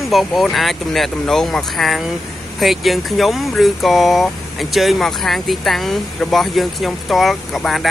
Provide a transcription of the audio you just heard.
បងប្អូនអាចទំនាក់ទំនងមកខាង page យើងខ្ញុំឬក៏អញ្ជើញមកខាងទីតាំងរបស់យើងខ្ញុំផ្ទាល់ក៏បានដែរ។